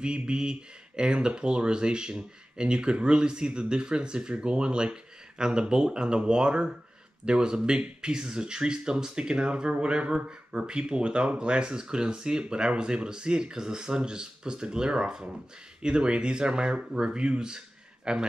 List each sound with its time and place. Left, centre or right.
0.3 s speech: right